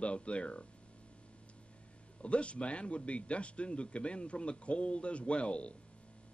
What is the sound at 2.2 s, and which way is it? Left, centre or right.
Speech, left.